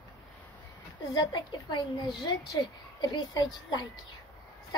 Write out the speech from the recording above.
Za takie fajne rzeczy lepiej stawić lajki.